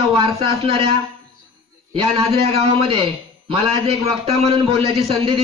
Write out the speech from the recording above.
वारसा असणाऱ्या या नाझरे या गावामध्ये मला आज एक वक्ता म्हणून बोलण्याची संधी.